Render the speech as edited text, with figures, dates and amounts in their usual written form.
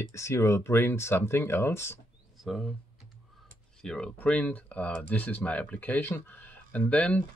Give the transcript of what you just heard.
Serial print something else. So serial print, this is my application. And then